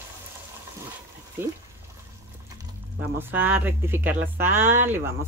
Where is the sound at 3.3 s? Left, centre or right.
Centre.